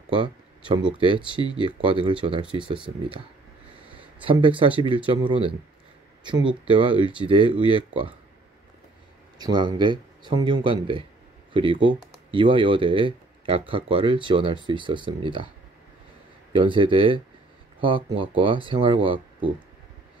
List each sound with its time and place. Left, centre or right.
0.1 s a sound: right
0.9 s speech: right
4.2 s speech: right
6.7 s speech: right
9.4 s speech: centre
16.5 s speech: right